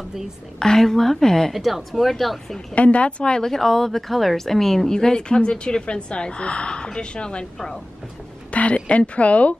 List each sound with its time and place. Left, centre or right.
0.6 s a woman's voice: centre
1.5 s speech: centre
2.7 s speech: left
3.3 s a woman's voice: centre; by 9.6 s left